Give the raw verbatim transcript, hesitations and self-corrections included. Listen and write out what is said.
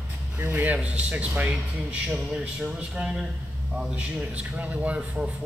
Here we have is a six by eighteen Chevalier service grinder. Uh, this unit is currently wired for